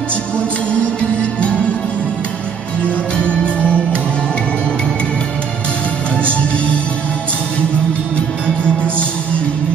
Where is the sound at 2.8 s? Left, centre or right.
Left.